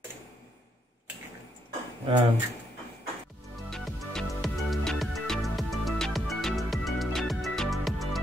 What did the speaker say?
Ayan.